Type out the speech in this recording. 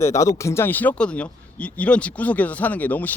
나도 굉장히 싫었거든요. 이런 집구석에서 사는 게 너무.